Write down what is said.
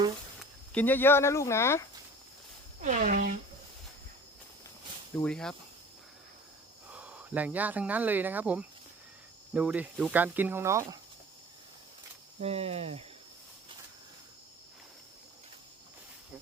กินเยอะๆนะลูกนะ ดูดิครับ แหล่งหญ้าทั้งนั้นเลยนะครับผม ดูดิ ดูการกินของน้อง นี่